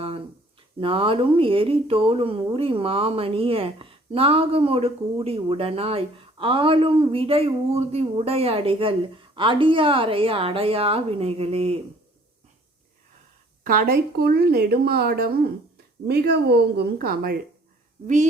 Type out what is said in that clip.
நாளும் எரி தோளும் உரி மாமணிய நாகமொடு கூடி உடனாய் ஆளும் விடை ஊர்தி உடையடிகள் அடியாரை அடையா வினைகளே. கடைக்குள் நெடுமாடம் மிக ஓங்கும் கமழ்.